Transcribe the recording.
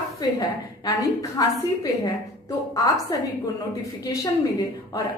पे है, यानी खांसी पे है, तो आप सभी को नोटिफिकेशन मिले और।